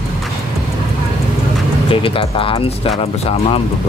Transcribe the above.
Oke, kita tahan secara bersama.